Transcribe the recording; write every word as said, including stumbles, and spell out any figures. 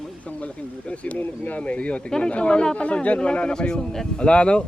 Isang malaking butas. Yung sinunog namin. Pero Sige, oh, tignan natin. ito wala pala. So dyan, wala na kayong sugat. Wala no?